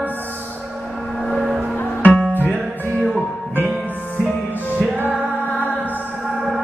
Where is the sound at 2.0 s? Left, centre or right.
Left.